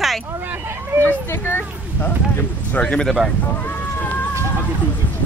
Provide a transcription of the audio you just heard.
Okay. All right. Your stickers? Huh? Sir, give me the bag.